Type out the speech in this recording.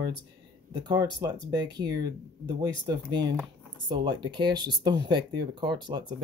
The card slots back here, the way stuff been, so like the cash is thrown back there, the card slots are